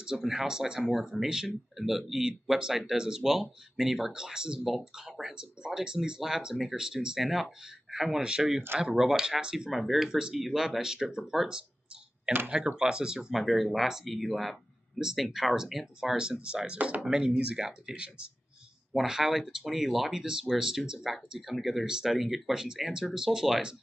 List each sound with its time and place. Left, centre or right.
0.2 s speech: centre
5.8 s speech: centre
9.7 s speech: centre
10.0 s speech: centre
13.3 s speech: centre
16.7 s speech: right
17.0 s speech: centre
18.9 s speech: centre